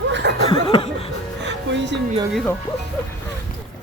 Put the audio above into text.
본심이 여기서.